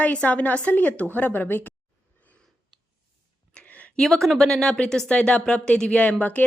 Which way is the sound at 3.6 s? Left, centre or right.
Left.